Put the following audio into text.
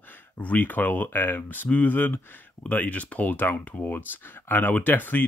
recoil smoothing that you just pull down towards. And I would definitely